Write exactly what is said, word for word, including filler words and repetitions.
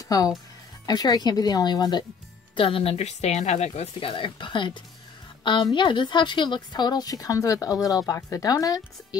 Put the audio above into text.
So I'm sure I can't be the only one that doesn't understand how that goes together. But um, yeah, this is how she looks total. She comes with a little box of donuts.